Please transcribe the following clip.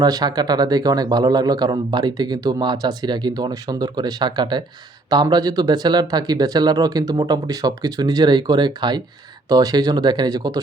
ওনার শাক কাটাটা দেখে অনেক ভালো লাগলো, কারণ বাড়িতে কিন্তু মা চাচিরা কিন্তু অনেক সুন্দর করে শাক কাটে। তা আমরা যেহেতু ব্যাচেলার থাকি, ব্যাচেলাররাও কিন্তু মোটামুটি সব কিছু নিজেরাই করে খাই। তো সেই জন্য দেখেন এই যে কত।